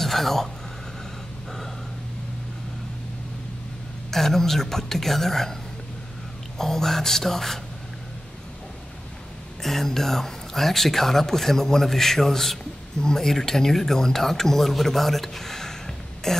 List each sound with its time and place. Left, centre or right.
0.0 s a sound: centre
4.1 s speech: centre
6.6 s speech: centre
9.6 s speech: centre